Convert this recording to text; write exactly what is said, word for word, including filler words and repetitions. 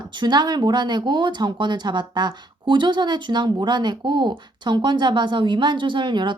준항을 몰아내고 정권을 잡았다. 고조선의 준항 몰아내고 정권 잡아서 위만조선을 열었.